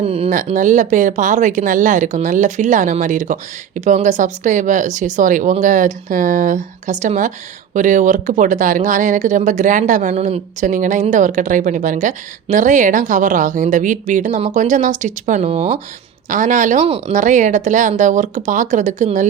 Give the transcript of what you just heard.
நல்ல பேர் பார்வைக்கு நல்லா இருக்கும், நல்ல ஃபில் ஆன மாதிரி இருக்கும். இப்போ உங்கள் சப்ஸ்கிரைபர், சாரி, உங்கள் கஸ்டமர் ஒரு ஒர்க்கு போட்டு தாருங்க, ஆனால் எனக்கு ரொம்ப கிராண்டாக வேணும்னு சொன்னீங்கன்னா இந்த ஒர்க்கை ட்ரை பண்ணி பாருங்கள். நிறைய இடம் கவர் ஆகும். இந்த வீடு நம்ம கொஞ்சம் தான் ஸ்டிச் பண்ணுவோம், ஆனாலும் நிறைய இடத்துல அந்த ஒர்க்கு பார்க்குறதுக்கு நல்ல.